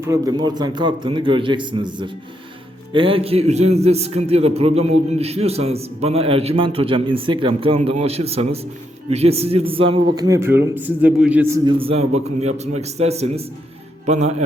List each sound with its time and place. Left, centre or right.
0.0 s a man's voice: centre